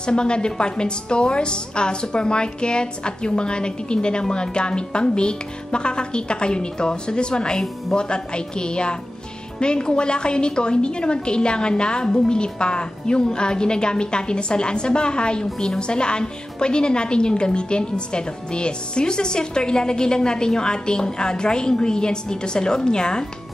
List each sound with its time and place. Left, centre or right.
0.0 s a woman's voice: left